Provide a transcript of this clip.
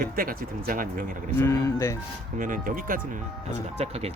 그때 같이 등장한 유형이라 그랬잖아요. 네. 보면은 여기까지는 아주 납작하게.